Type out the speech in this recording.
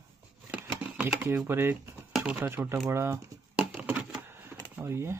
एक के ऊपर एक, छोटा छोटा बड़ा। और ये।